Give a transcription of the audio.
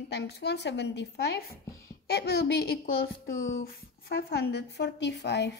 Times 175, it will be equals to 545.